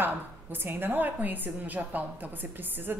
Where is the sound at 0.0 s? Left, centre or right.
Right.